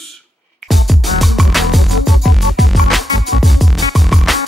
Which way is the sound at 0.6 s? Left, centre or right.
Centre.